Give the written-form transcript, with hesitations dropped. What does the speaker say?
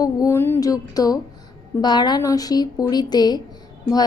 গুণযুক্ত বারাণসী পুরীতে।